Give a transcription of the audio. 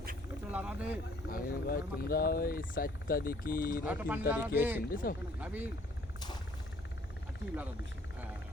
আমি ভাই তোমরা ওই 4টা দিকে না 3টা দিকে এসেন, বুঝছো? তুই লাগা দিস.